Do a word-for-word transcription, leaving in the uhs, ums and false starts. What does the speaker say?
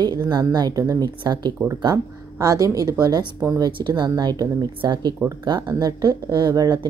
ഇത് നന്നായിട്ടൊന്ന് മിക്സാക്കി കൊടുക്കാം. ആദ്യം ഇതുപോലെ സ്പൂൺ വെച്ചിട്ട് നന്നായിട്ടൊന്ന് മിക്സാക്കി കൊടുക്കുക. എന്നിട്ട് വെള്ളത്തിന്.